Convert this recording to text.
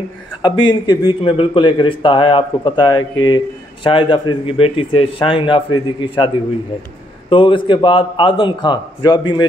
अभी इनके बीच में बिल्कुल एक रिश्ता है। आपको पता है कि शाहिद अफरीदी की बेटी से शाहीन अफरीदी की शादी हुई है। तो इसके बाद आज़म खान जो अभी मैं।